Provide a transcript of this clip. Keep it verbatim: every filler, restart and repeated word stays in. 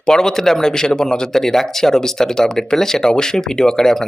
পরবর্তীতে আমরা এই বিষয়ের উপর নজরদারি রাখছি। আরও বিস্তারিত আপডেট পেলে সেটা অবশ্যই ভিডিও আকারে আপনাদের।